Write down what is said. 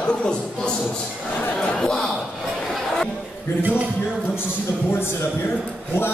Look at those muscles. Wow. You're gonna come up here, once you see the board set up here, we'll